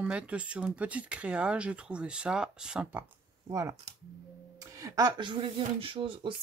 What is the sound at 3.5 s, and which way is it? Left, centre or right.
Speech, right.